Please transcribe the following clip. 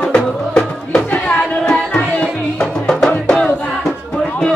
Iṣẹ́ ìyanu rẹ̀ láyé mi, mo rí pé ó ga, mo rí pé.